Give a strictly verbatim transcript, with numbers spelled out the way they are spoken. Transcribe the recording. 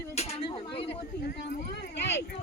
వెళ్తాము, మనము తింటాము.